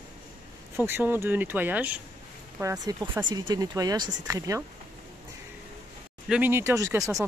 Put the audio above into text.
Fonction de nettoyage. Voilà, c'est pour faciliter le nettoyage, ça c'est très bien. Le minuteur jusqu'à 60